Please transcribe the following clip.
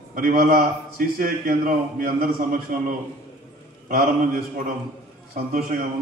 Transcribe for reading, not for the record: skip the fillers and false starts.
మరి ఇవాళ సిసిఐ కేంద్రం మీ అందరి సమక్షంలో ప్రారంభం చేసుకోవడం సంతోషంగా ఉంది.